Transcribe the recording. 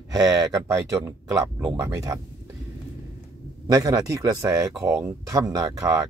แห่กันไปจนกลับลงมาไม่ทัน ในขณะที่กระแสของถ้ำนาคา